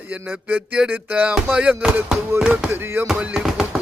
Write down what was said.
என்னை பெத்தெடுத்த அம்மா எங்களுக்கு ஒரு பெரிய மல்லி.